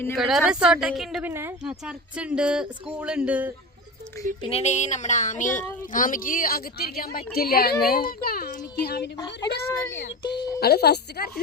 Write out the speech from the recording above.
ഇവിടെ റിസോർട്ടൊക്കെ ഉണ്ട്. പിന്നെ ചർച്ചുണ്ട്, സ്കൂളുണ്ട്. പിന്നെ ദേ നമ്മുടെ ആമിക്ക് അകത്തിരിക്കാൻ പറ്റില്ല. അത് ഫസ്റ്റ്.